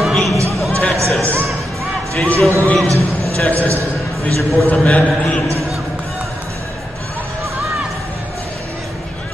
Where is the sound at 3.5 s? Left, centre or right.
Right.